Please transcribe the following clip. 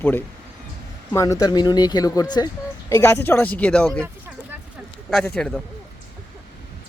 পড়ে। মানু তার মিনু নিয়ে খেলু করছে। এই গাছে চড়া শিখিয়ে দাও ওকে, গাছে ছেড়ে দাও।